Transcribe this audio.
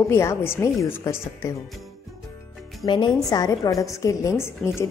वो भी आप इसमें यूज़ कर सकते हो। मैंने इन सारे प्रोडक्ट्स के लिंक्स नीचे